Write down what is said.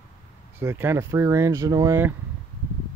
So they kind of free ranged in a way.